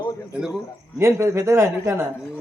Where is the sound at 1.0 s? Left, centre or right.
Right.